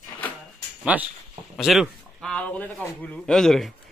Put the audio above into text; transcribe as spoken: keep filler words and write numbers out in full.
Mas, Mas Heru. Kalau ngene tekan bulu. Ya, Mas Heru.